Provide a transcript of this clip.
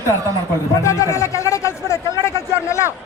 ಅರ್ಥ ಮಾಡ್ಕೊಳ್ರಿ. ಫೋಟೋದವ್ರನ್ನೆಲ್ಲ ಕೆಳಗಡೆ ಕಳ್ಸ್ಬಿಡಿ, ಕೆಳಗಡೆ ಕಳ್ಸಿ ಅವ್ರನ್ನೆಲ್ಲ.